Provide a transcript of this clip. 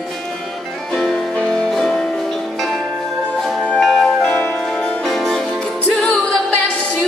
You do the best you.